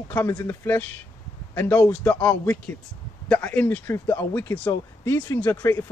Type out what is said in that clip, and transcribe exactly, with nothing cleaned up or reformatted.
Shortcomings in the flesh and those that are wicked, that are in this truth, that are wicked. So these things are created for.